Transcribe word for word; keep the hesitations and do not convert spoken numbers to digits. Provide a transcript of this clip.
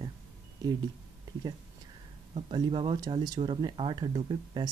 हैं A D, ठीक है। अब अली बाबा और चालीस चोर अपने आठ अड्डों पे पैसे।